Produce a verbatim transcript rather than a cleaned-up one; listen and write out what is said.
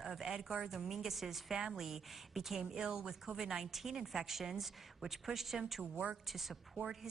Of Edgar Dominguez's family became ill with COVID nineteen infections, which pushed him to work to support his